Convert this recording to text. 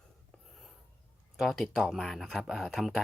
ก็ติดต่อมานะครับทำการ